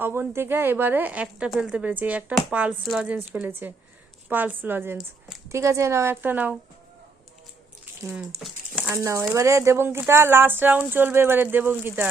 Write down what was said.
অবন্তিকা এবারে একটা ফেলতে পেরেছে, একটা পালস লজেন্স ফেলেছে, পালস লজেন্স। ঠিক আছে, নাও একটা নাও। আর নাও। এবারে দেবঙ্কিতা, লাস্ট রাউন্ড চলবে এবারে দেবঙ্কিতা।